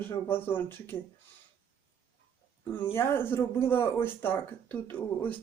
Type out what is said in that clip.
Вже вазончики. Я зробила ось так. Тут ось.